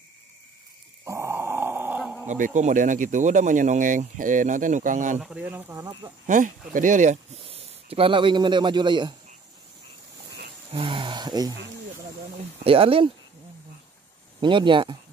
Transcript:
Ngabeko modelna kitu udah mah nongeng naon teh nukangan. Hah? Ka dieu dia. Ceklan lah uing maju lah ieu. Ah, Ayo Arlin. Menyudnya.